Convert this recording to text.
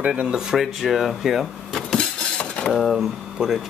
Put it in the fridge here. Put it.